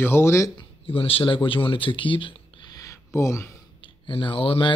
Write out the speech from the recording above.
You hold it, you're going to select what you wanted to keep. Boom. And now